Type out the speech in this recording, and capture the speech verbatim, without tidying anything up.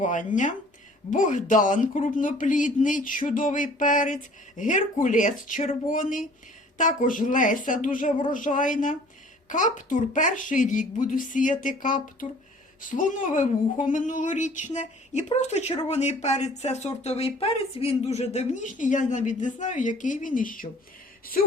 Богдан крупноплідний, чудовий перець, Геркулес червоний, також Леся дуже врожайна, Каптур, перший рік буду сіяти каптур, слонове вухо минулорічне і просто червоний перець, це сортовий перець, він дуже давнішній, я навіть не знаю, який він і що.